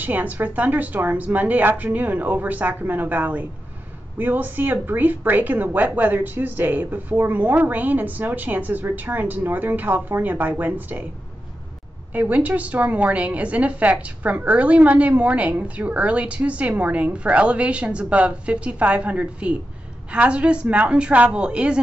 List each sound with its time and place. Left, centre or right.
0.0 s speech: right
12.1 s a woman's voice: right